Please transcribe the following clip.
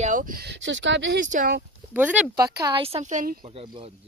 Subscribe to his channel. Wasn't it Buckeye something? Buckeye Buds.